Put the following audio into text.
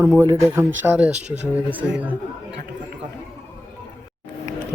মোবাইলটা এখন 850 হয়ে গেছে। কাটো কাটো কাটো।